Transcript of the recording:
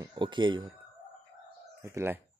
โอเคอยู่ครับ ไม่เป็นไร